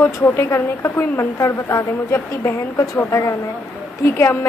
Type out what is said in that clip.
छोटे करने का कोई मंत्र बता दे, मुझे अपनी बहन को छोटा करना है। ठीक है, अब मैं।